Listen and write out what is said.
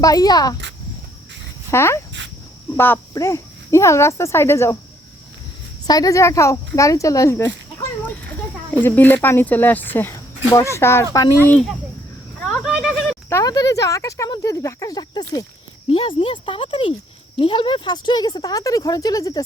ভাইয়া, হ্যাঁ বাপরে, নিহাল রাস্তা সাইডে যাও, সাইডে যা খাও, গাড়ি চলে আসবে। এই যে বিলে পানি চলে আসছে, বর্ষার পানি। তাড়াতাড়ি যাও, আকাশ কেমন দিয়ে দিবে, আকাশ ডাকতেছে। নিয়াজ নিয়াজ তাড়াতাড়ি, নিহাল ভাই ফার্স্ট হয়ে গেছে, তাড়াতাড়ি ঘরে চলে যেতেছে।